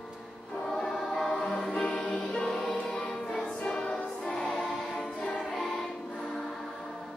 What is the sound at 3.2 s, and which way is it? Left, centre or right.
Choir, centre.